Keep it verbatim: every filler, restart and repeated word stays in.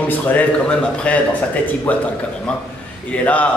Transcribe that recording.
Il se relève quand même après, dans sa tête, il boite hein, quand même. Hein. Il est là.